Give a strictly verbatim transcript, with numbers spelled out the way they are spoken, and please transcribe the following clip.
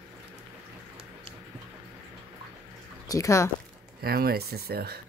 几克？三百四十二。